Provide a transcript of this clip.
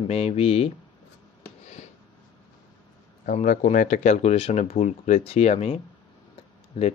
Maybe আমরা কোনো একটা ক্যালকুলেশনে ভুল করেছি। আমি লেট।